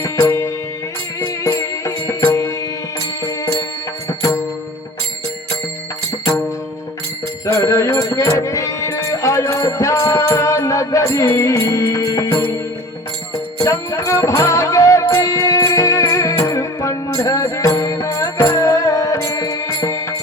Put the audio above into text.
सरयू के तीर अयोध्या नगरी, चंद्रभागे तीर पंढरी नगरी.